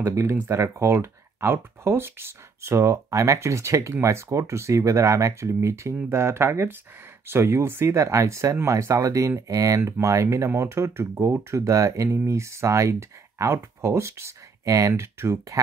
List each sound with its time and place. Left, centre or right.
0.1 s speech: right